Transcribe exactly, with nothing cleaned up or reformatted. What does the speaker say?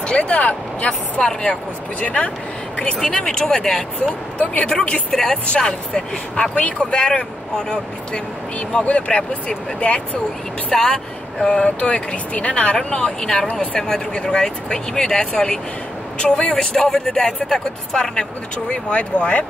Izgleda, ja sam stvarno jako uzbuđena. Kristina mi čuva decu, to mi je drugi stres, šalim se. Ako ikom verujem, ono, mislim, i mogu da prepustim decu i psa, e, to je Kristina, naravno, i naravno sve moje druge drugarice koje imaju decu, ali čuvaju već dovoljno dece, tako da stvarno ne mogu da čuvaju moje dvoje.